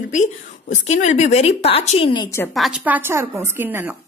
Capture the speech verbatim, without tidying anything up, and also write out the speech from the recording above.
Be skin will be very patchy in nature. Patch பேட்சா இருக்கும் skin எல்லாம்.